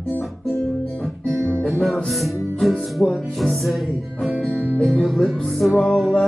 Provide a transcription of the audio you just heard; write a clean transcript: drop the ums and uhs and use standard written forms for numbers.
And I've seen just what you say, and your lips are all.